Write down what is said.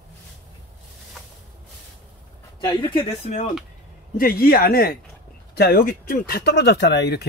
자, 이렇게 됐으면 이제 이 안에, 자, 여기 좀 다 떨어졌잖아요. 이렇게.